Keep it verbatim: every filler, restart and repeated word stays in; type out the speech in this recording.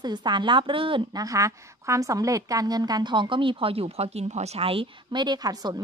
สื่อสารราบรื่นนะคะ ความสำเร็จการเงินการทองก็มีพออยู่พอกินพอใช้ ไม่ได้ขัดสน